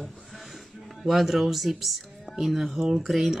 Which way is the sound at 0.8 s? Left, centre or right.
Centre.